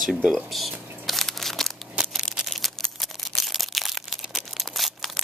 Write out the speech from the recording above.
Billups.